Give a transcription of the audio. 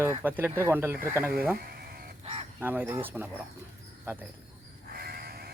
10 லிட்டருக்கு 1.5 லிட்டர் கணக்கு வீதம் நாம் இதை யூஸ் பண்ண போகிறோம். பார்த்துக்கிறோம்.